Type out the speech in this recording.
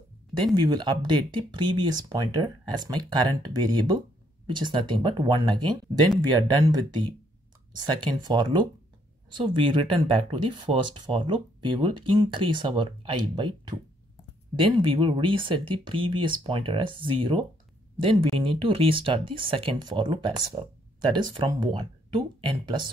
Then we will update the previous pointer as my current variable, which is nothing but 1 again. Then we are done with the second for loop. So we return back to the first for loop. We will increase our I by 2. Then we will reset the previous pointer as 0. Then we need to restart the second for loop as well. That is from 1 to n plus